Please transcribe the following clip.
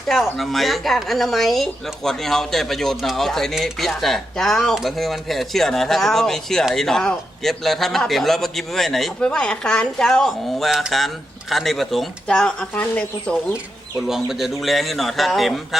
เจ้า อนามัย หน้ากากอนามัย แล้วขวดนี่เฮาใจ๊ประโยชน์เนาะ เอาใส่นี่ปิดแต่ เจ้า บ่หื้อมันแพร่เชื้อเนาะ ถ้าสมมุติมีเชื้ออี้เนาะ เจ้า เก็บแล้วถ้ามันเต็มแล้วบ่เก็บไปไว้ไหน เอาไปไว้อาคารเจ้า อ๋อ ไว้อาคาร อาคารอเนกประสงค์ เจ้า อาคารอเนกประสงค์ ป้อหลวงมันจะดูแลหื้อเนาะ ถ้าเต็ม ถ้